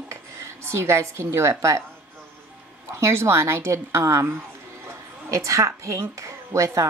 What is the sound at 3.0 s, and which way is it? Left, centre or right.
A woman's voice, right.